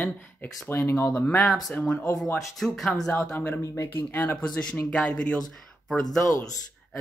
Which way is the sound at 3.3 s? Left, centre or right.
Left.